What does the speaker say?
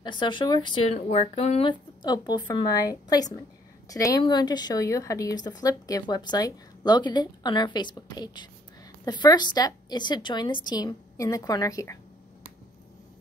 A social work student working with Opal for my placement. Today I'm going to show you how to use the FlipGive website located on our Facebook page. The first step is to join this team in the corner here.